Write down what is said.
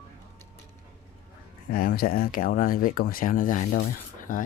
Đấy, em sẽ kéo ra quý vị cùng xem nó dài đến đâu nhé. Đấy.